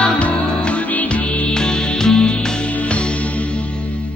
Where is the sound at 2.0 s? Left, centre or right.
Centre.